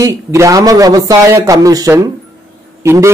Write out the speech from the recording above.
ഗ്രാമ വ്യവസായ commission. India.